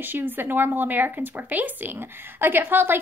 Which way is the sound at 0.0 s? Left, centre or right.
Right.